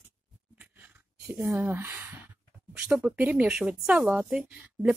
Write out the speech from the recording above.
Чтобы перемешивать салаты, для